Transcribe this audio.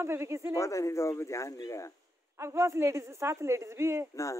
पे भी किसी ने? पता नहीं, तो अब ध्यान नहीं रहा। आपके पास लेडीज साथ लेडीज भी है? ना।